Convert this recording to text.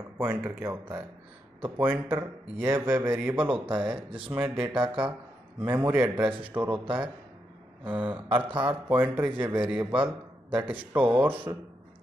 Pointer क्या होता है? तो पॉइंटर यह वह वेरिएबल होता है जिसमें डेटा का memory address store होता है। अर्थात pointer is a variable that stores।